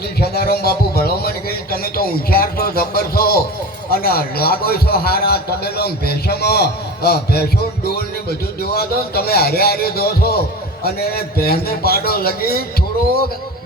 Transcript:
સદારામ બાપુ ભલામણ કરી, તમે તો હોશિયાર છો, જબ્બર છો અને લાગો છો હારા. તબેલો ભેંસોમાં ભેંસો ડોલ ને બધું જોવા દો ને, તમે હારે હારે દો છો અને ભેંસને પાડો લગી થોડો.